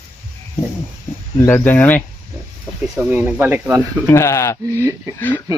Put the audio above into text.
Ladang nami. Kapiso mi nagbalik ron.